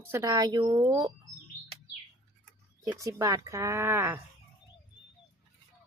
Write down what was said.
สดายุ 70 บาทค่ะ